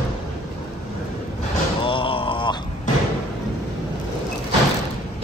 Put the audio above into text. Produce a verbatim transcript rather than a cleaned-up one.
ああ。